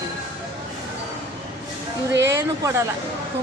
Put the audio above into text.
ಇವರೇನು ಕೊಡಲ್ಲ.